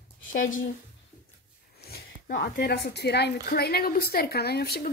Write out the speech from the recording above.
Siedzi. No a teraz otwierajmy kolejnego boosterka, najnowszego.